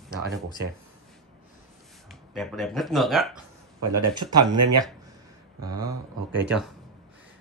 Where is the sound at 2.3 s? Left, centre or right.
Centre.